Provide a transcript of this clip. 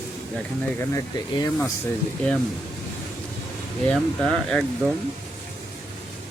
এখানে একটা এম আছে, যে এমটা একদম।